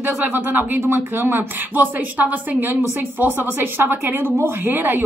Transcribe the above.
Deus levantando alguém de uma cama. Você estava sem ânimo, sem força, você estava querendo morrer aí.